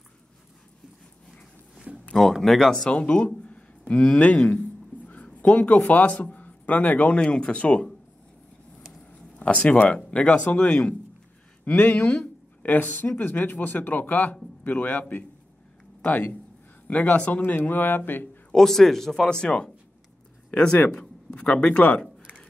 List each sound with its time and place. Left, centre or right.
1.9 s a sound: centre
2.3 s speech: centre
2.9 s speech: left
9.4 s speech: left
18.5 s speech: centre